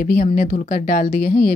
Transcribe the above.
ये भी हमने धुलकर डाल दिए हैं। ये।